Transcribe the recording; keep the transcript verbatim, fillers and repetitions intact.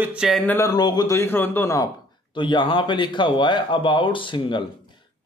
Channel और लोगो देख रहे हो दोनों आप, तो यहाँ पे लिखा हुआ है अबाउट सिंगल।